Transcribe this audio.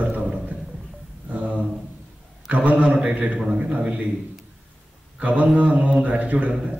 ಅರ್ಥ ಬರುತ್ತೆ. ಕಬಂಧ ಅನ್ನೋ ಟೈಟ್ಲ್ ಇಟ್ಕೊಂಡಂಗೆ ನಾವಿಲ್ಲಿ ಕಬಂಧ ಅನ್ನೋ ಒಂದು ಆಟಿಟ್ಯೂಡ್ ಇರುತ್ತೆ.